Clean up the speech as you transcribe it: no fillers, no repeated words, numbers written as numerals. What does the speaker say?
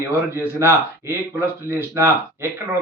ఎవరు చేసినా, ఏ కులస్తులు చేసినా, ఎక్కడ.